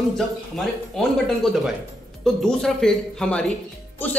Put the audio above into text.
हम जब हमारे ऑन बटन को दबाएं तो दूसरा फेज हमारी उस